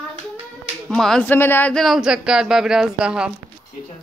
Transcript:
Malzemelerden alacak galiba biraz daha.